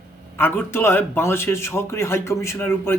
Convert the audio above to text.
আগরতলায় বাংলাদেশের সহকারী হাইকমিশনারের উপরে।